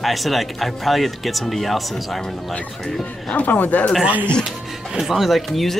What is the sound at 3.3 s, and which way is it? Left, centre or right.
Speech, left.